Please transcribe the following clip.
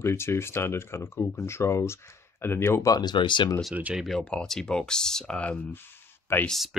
Bluetooth, standard kind of call controls. And then the alt button is very similar to the JBL PartyBox bass